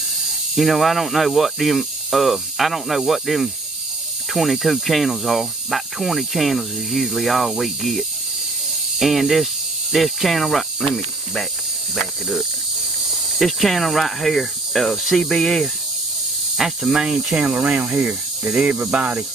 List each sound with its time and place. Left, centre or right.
0.6 s speech: centre
11.9 s speech: centre
16.5 s speech: centre
17.4 s speech: right